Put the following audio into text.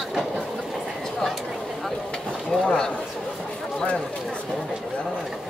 ほら、前の人に相撲もやらないの。